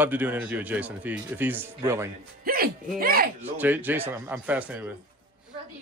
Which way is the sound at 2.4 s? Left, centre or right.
Right.